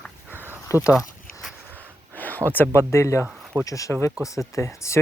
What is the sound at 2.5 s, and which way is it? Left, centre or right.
Speech, left.